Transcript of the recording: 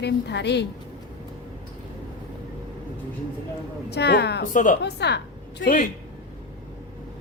다리. 자, 어, 포사다. 포사. 초이.